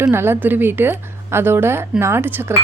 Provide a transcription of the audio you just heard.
நல்லா துருவிட்டு அதோட நாட்டு சக்கரை.